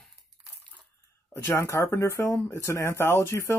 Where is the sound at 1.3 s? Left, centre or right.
Left.